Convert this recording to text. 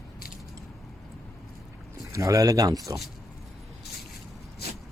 Ale elegancko.